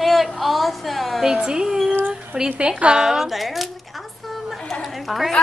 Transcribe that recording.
They look awesome. They do. What do you think, Mom? Oh, they look awesome. They're great.